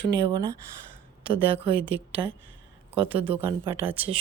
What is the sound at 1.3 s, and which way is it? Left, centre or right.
Speech, centre.